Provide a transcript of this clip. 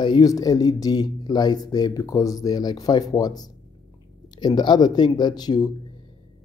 I used LED lights there because they're like 5 watts. And the other thing that you